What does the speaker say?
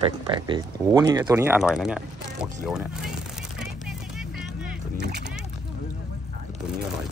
แปลกๆดีโอ้โหนี่ตัวนี้อร่อยนะเนี่ยหัวเขียวเนี่ย ตัวนี้อร่อย